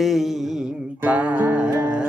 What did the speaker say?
Em paz.